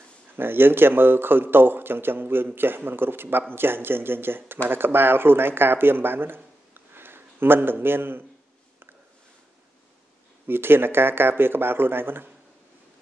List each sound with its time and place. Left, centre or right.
0.4 s a man's voice: right
10.4 s a man's voice: right